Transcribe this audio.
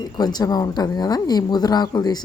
కొంచెమే ఉంటుంది కదా, ఈ ముదురాకులు తీసి.